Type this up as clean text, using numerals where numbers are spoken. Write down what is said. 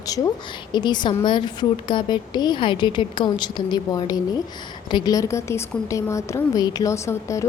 ఇది summer fruit కాబట్టి హైడ్రేటెడ్గా ఉంచుతుంది బాడీని. రెగ్యులర్గా తీసుకుంటే మాత్రం వెయిట్ లాస్ అవుతారు.